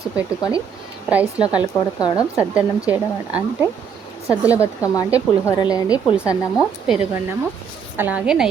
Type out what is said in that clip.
పెట్టుకొని రైస్లో కలుపుకోవడం. సద్దన్నం చేయడం అంటే సద్దుల బతుకమ్మ అంటే పులిహోరలేండి, పులుసన్నము, పెరుగన్నము, అలాగే.